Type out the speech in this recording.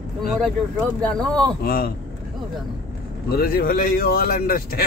তোমরা তো সব জানো। हाँ। সব জানো। गुरुजी बोले, you all understand.